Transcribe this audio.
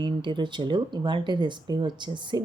ఇంటి రుచులు. ఇవాళ రెసిపీ వచ్చేసి